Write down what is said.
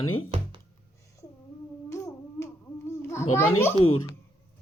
Bhabanipur.